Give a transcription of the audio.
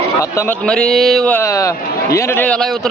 19 ಮರಿ. ಏನು ರೇಟ್ ಎಲ್ಲ ಇವತ್ತು?